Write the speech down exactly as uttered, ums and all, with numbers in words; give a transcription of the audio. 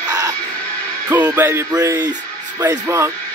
Cool Baby Breeze, Space Punk.